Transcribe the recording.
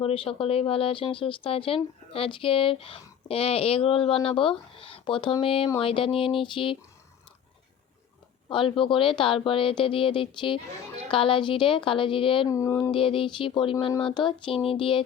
করি সকলেই ভালো আছেন, সুস্থ আছেন। আজকে এগরোল বানাবো। প্রথমে ময়দা নিয়ে নিয়েছি অল্প করে, তারপরে এতে দিয়ে দিচ্ছি কালা জিরে, নুন দিয়ে দিয়েছি পরিমাণ মতো, চিনি দিয়ে।